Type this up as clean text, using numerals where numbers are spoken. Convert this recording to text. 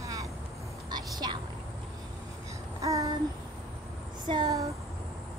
Have a shower. So.